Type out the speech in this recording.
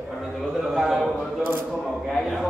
Para el dolor de los estómagos. Para el dolor de los estómagos, que hay.